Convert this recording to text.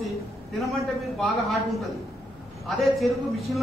తినమంటే మీకు బాగా హార్డ్ ఉంటుంది. అదే చెరుకు మిషన్.